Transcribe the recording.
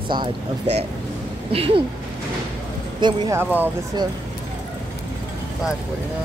Side of that. Then we have all this here, $5.49.